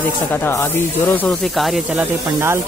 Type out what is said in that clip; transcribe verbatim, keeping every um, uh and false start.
देख सकत हा अभी जोरों शोरों से कार्य चलत है पंडाल।